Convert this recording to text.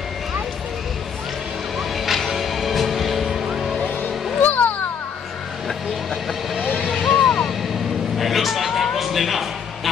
It looks like that wasn't enough.